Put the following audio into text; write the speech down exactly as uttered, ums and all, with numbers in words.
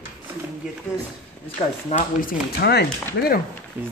See if we can get this. This guy's not wasting any time. Look at him. He's